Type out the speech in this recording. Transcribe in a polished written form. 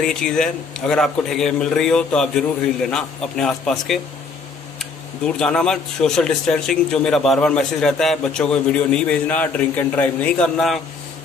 ये चीज़ है, अगर आपको ठेके मिल रही हो तो आप ज़रूर खरीद लेना अपने आसपास के, दूर जाना मत। सोशल डिस्टेंसिंग जो मेरा बार बार मैसेज रहता है, बच्चों को वीडियो नहीं भेजना, drink and drive नहीं करना।